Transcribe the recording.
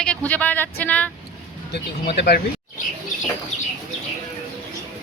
খুঁজে পাওয়া যাচ্ছে না। তুই কি ঘুমাতে পারবি?